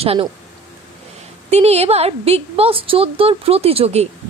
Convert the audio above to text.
শানু। তিনি এবার বিগ বস 14-র প্রতিযোগী।